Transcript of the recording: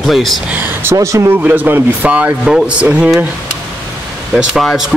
Place. So once you move it, there's going to be 5 bolts in here. There's 5 screws.